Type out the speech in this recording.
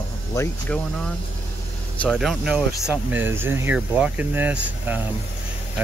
Light going on. So I don't know if something is in here blocking this. I